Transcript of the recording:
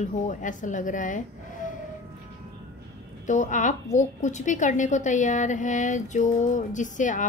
हो, ऐसा लग रहा है। तो आप वो कुछ भी करने को तैयार हैं जो जिससे आप।